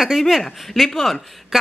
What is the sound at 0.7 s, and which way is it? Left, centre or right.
Speech, centre.